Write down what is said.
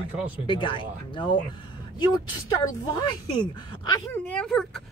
He calls me that a Big guy. lot. No, you just are lying. I never.